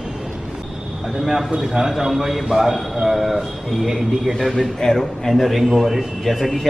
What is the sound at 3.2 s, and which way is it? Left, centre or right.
A man's voice, centre.